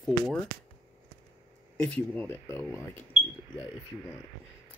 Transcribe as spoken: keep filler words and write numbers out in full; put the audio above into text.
Four. If you want it, though. Like, yeah, if you want it.